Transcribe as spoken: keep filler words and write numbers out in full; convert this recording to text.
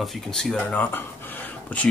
If you can see that or not, but you.